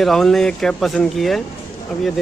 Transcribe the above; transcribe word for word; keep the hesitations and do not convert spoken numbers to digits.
राहुल ने ये कैप पसंद की है, अब ये।